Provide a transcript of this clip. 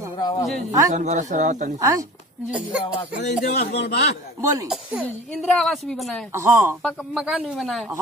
जी। आँय? बोली। जी, इंदिरा आवास भी बनाए। हाँ। मकान भी बनाए।